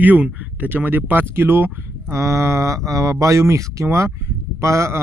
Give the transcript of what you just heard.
घेऊन त्याच्यामध्ये 5 kilo biomix किंवा.